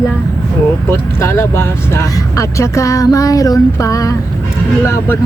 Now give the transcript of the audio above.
Upot kalabasa. At saka mayroon pa. Laban.